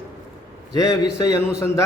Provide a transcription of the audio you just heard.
જે વિષય અનુસંધાન.